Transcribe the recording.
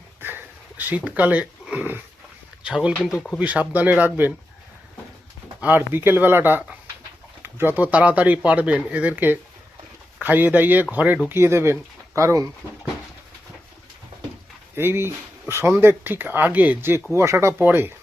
শীতকালে ছাগল কিন্তু খুবই সাবধানে রাখবেন। আর বিকেলবেলাটা যত তাড়াতাড়ি পারবেন এদেরকে খাইয়ে দাইয়ে ঘরে ঢুকিয়ে দেবেন, কারণ এই সন্ধ্যের ঠিক আগে যে কুয়াশাটা পড়ে।